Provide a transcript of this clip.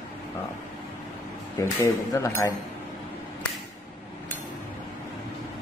Đó. Tiếng kêu cũng rất là hay.